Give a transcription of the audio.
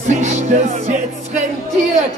Sich das jetzt rentiert.